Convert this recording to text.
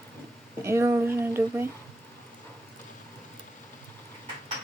Я вже добий.